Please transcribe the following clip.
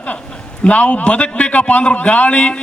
ನಾವು ಬದುಕಬೇಕಪ್ಪ ಅಂದ್ರೆ ಗಾಳಿ.